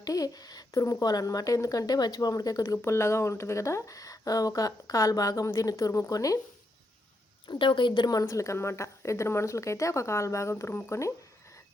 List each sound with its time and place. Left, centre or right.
0.0 s speech: left
2.7 s speech: left
7.4 s a woman's voice: left
8.2 s speech: left